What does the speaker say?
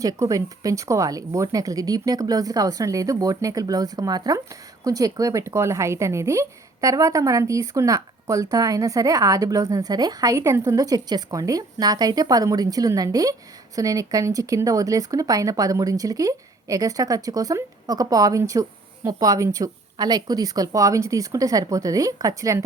ఎక్కువ పెంచుకోవాలి boat నెక్లకి. Deep neck బ్లౌజ్కి అవసరం లేదు, బోట్ నెక్ బ్లౌజ్కి మాత్రం కొంచెం ఎక్కువే పెట్టుకోవాలి హైట్ అనేది. తర్వాత మనం తీసుకున్న కొలత అయినా సరే, ఆది బ్లౌజ్ అయినా సరే హైట్ ఎంత ఉందో చెక్ చేసుకోండి. నాకైతే 13 ఇంచులు ఉందండి. సో నేను ఇక్కడ నుంచి కింద వదిలేసుకుని పైన 13 ఇంచులకి ఎగస్ట్రా ఖర్చు కోసం ఒక పావించు, ముప్పావించు అలా ఎక్కువ తీసుకోవాలి. పావించు తీసుకుంటే సరిపోతుంది. ఖర్చులు ఎంత.